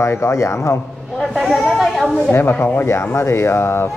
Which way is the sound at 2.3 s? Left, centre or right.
Left.